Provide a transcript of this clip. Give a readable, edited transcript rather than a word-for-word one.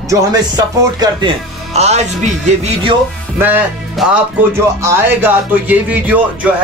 जो हमें सपोर्ट करते हैं। आज भी ये वीडियो मैं आपको जो आएगा तो ये वीडियो जो है।